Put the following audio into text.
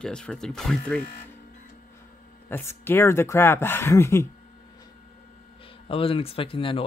Just for 3.3. That scared the crap out of me. I wasn't expecting that.